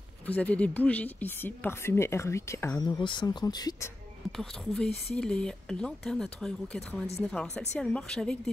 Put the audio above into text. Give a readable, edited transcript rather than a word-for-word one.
Vous avez des bougies ici, parfumées Airwick à 1,58 €. On peut retrouver ici les lanternes à 3,99 €. Alors celle-ci, elle marche avec des